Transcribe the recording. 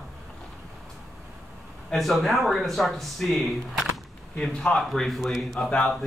And so now we're going to start to see him talk briefly about